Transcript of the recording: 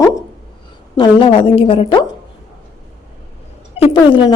நல்லா வதங்கி வரட்டும். இப்போ இதில்